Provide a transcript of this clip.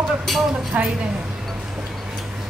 មកទៅថៃដែរ។